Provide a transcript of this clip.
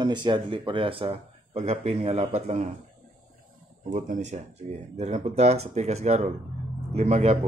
Ni siya, dili pareha sa paghapin nga lapat lang ha. Hugot na ni siya. Sige, diri na punta sa pikas garol. Lima gyapon.